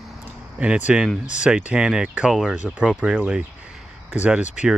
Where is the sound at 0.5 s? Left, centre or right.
Right.